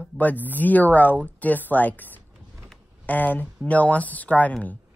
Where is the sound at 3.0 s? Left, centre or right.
Left.